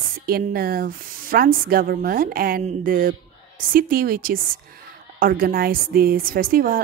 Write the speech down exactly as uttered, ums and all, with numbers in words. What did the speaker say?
In uh, France government and the city which is organized this festival.